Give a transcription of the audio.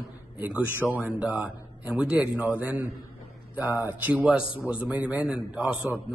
A good show, and we did, you know. Then Chiwas was the main event, and also